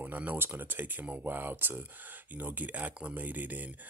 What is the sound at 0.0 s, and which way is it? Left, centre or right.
Speech, right.